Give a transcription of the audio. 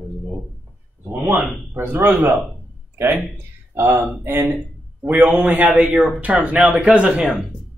Roosevelt. There's only one, President Roosevelt. Okay? And we only have 8-year terms now because of him.